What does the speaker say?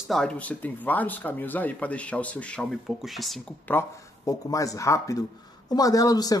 Você tem vários caminhos aí para deixar o seu Xiaomi Poco X5 Pro um pouco mais rápido. Uma delas, você